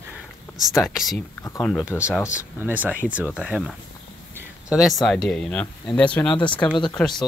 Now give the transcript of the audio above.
Stuck, you see. I can't rip this out unless I hit it with a hammer. So that's the idea, you know. And that's when I discovered the crystal.